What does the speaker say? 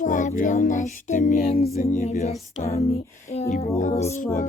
Błogosławionaś Ty między niewiastami i błogosławiony.